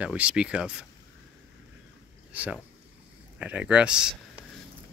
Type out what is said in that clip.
That we speak of. So, I digress.